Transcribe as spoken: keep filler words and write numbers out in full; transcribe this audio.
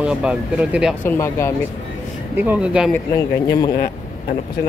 Mga bag. Pero diri ako sa magamit. Hindi ko gagamit ng ganyan mga ano kasi.